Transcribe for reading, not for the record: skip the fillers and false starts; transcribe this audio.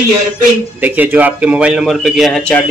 देखिए जो आपके मोबाइल नंबर पे गया है 4।